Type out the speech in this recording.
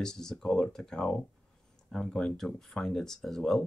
This is the color Takao. I'm going to find it as well.